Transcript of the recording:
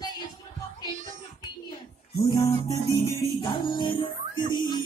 The age group of 10 to 15 years. رات دی جیہڑی گل۔